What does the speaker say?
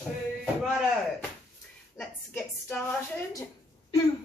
Righto, let's get started.